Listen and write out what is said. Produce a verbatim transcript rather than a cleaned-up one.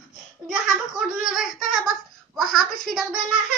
जहाँ पे कोरोना रहता है बस वहाँ पे छिड़क देना है।